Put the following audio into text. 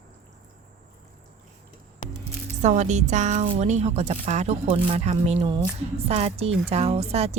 สวัสดีเจ้า วันนี้เฮาก็จะปาทุกคนมาทำเมนูซาจิ๊นเจ้า ซาจ